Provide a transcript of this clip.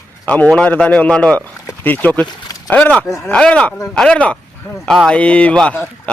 ആ മൂന്നായിരം തന്നെ ഒന്നാണ്ട് തിരിച്ചോക്ക്. അത് കിടന്നോ, അത് കിടന്നോ, അത് കിടന്നോ. ആ ഈ വാ.